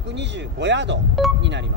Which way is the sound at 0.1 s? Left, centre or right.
Right.